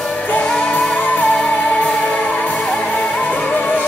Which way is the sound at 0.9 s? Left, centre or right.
Left.